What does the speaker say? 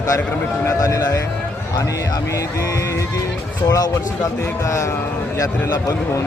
कार्यक्रम ठेवण्यात आलेला आहे. आणि आम्ही हे जे 16 वर्ष झाले यात्रेला बंद होऊन.